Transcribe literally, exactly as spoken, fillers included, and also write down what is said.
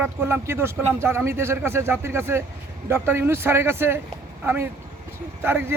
করলাম, কি দোষ করলাম? আমি দেশের কাছে, জাতির কাছে, ডক্টর ইউনূস স্যারের কাছে, আমি তারেক।